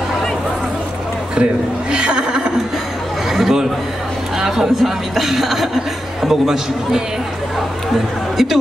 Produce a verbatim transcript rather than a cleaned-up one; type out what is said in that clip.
그래요. 이걸 아, 감사합니다. 한 모금 하시고. 네. 네. 입도.